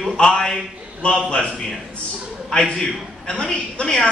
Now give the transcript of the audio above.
I love lesbians. I do. And let me ask.